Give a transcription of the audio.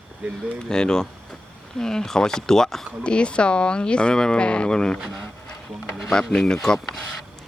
ให้ดู นี่ เขาว่าคิดตัว ตี 2:28 แป๊บหนึ่งนะก๊อป